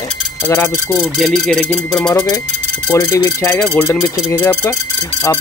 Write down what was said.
अगर आप इसको जेली के रेजिन के ऊपर मारोगे तो क्वालिटी भी अच्छा आएगा, गोल्डन भी अच्छा दिखेगा आपका। आप।